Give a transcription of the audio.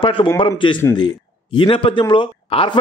ఏర్పాట్లు ముమ్మరం చేసింది. ఈ నేపథ్యంలో R5